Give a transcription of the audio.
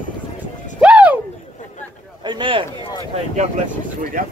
Woo! Amen. Hey, God bless you, sweetie.